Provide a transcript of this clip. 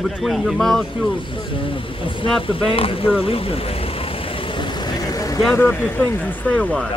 Between your molecules and snap the bands of your allegiance. Gather up your things and stay a while.